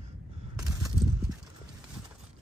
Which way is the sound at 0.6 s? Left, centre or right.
Centre.